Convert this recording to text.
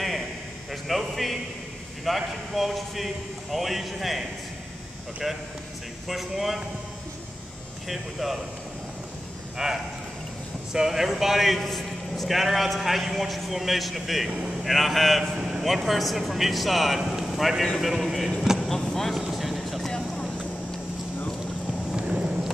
Hand. There's no feet. Do not kick the ball with your feet. Only use your hands. Okay? So you push one, hit with the other. All right. So everybody scatter out to how you want your formation to be. And I have one person from each side right here in the middle of me. Up front, so you staring at yourself. No.